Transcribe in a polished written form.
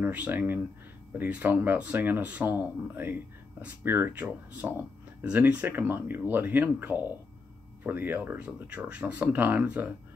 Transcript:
Or singing, but he's talking about singing a psalm, a spiritual psalm. Is any sick among you? Let him call for the elders of the church. Now, sometimes